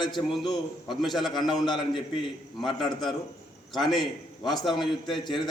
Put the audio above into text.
వచ్చే ముందు పద్మశాలకు అండ ఉండాలని చెప్పి మాట్లాడతారు. కానీ వాస్తవంగా చూస్తే చేనేత.